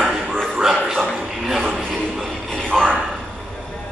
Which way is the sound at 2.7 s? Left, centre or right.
Centre.